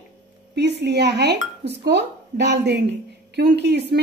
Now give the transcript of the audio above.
Piece लिया है उसको डाल देंगे, क्योंकि इसमें।